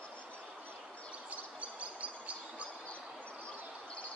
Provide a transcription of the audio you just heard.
(no speech)